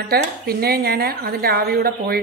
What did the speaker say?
എന്നിട്ട് പിന്നെ ഞാൻ അതിന്റെ ആവിയൂടെ പോയി.